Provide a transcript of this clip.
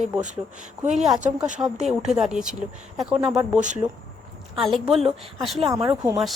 বসলো। কোহেলি আচমকা শব্দে উঠে দাঁড়িয়েছিল, এখন আবার বসলো। আলেক বলল, আসলে আমারও ঘুম আসছে।